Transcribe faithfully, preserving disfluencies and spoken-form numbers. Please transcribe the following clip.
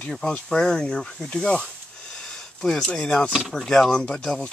To your pump sprayer and you're good to go. I believe it's eight ounces per gallon, but double